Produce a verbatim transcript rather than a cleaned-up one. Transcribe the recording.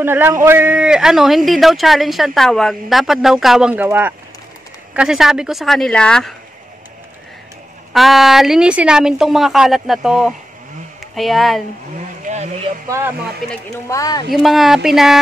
Na lang or ano, hindi daw challenge ang tawag, dapat daw kawang gawa. Kasi sabi ko sa kanila, ah, linisin namin tong mga kalat na to. Ayan. Yan, ayan pa, mga pinag-inuman. Yung mga pina